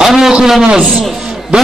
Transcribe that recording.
Anaokulumuz.